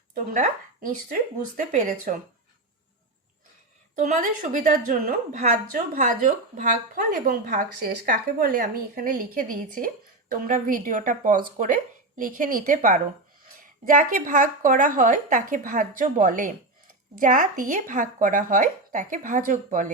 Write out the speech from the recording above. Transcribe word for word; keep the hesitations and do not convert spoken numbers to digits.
তোমরা নিশ্চয়ই বুঝতে পেরেছ। তোমাদের সুবিধার জন্য ভাজ্য, ভাজক, ভাগফল এবং ভাগশেষ কাকে বলে আমি এখানে লিখে দিয়েছি, তোমরা ভিডিওটা পজ করে লিখে নিতে পারো। যাকে ভাগ করা হয় তাকে ভাজ্য বলে, যা দিয়ে ভাগ করা হয় তাকে ভাজক বলে।